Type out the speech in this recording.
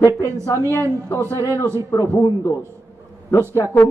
De pensamientos serenos y profundos, los que